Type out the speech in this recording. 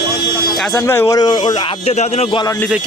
হাসান ভাই, ওর হাত দিয়ে দেওয়ার জন্য গলার নিচে।